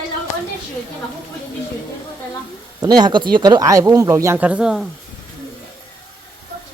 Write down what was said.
Tus nej hais koj txiv yuav kawg lub av puab nplaum yas kawg xwb.